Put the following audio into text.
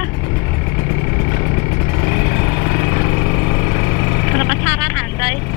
Udah pacaran anjay.